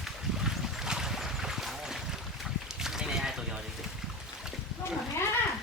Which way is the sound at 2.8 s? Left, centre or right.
Centre.